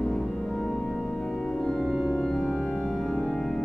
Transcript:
(no speech)